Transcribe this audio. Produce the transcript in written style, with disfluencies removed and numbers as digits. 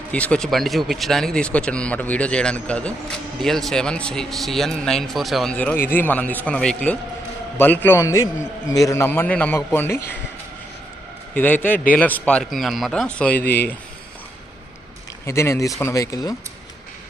తీసుకొచ్చి బండి చూపించడానికి తీసుకొచ్చాడు అనమాట, వీడియో చేయడానికి కాదు. DL 7 CN 9470. ఇది మనం తీసుకున్న వెహికల్. బల్క్లో ఉంది, మీరు నమ్మండి నమ్మకపోండి. ఇదైతే డీలర్స్ పార్కింగ్ అనమాట. సో ఇది నేను తీసుకున్న వెహికల్.